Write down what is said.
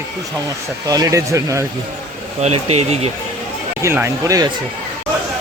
একটু সমস্যা টয়লেটের জন্য আর কি, টয়লেটটা এদিকে কি লাইন পড়ে গেছে।